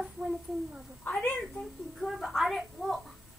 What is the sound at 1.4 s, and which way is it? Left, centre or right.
A child's voice, centre.